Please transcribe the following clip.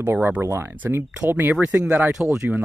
Rubber lines. And he told me everything that I told you in the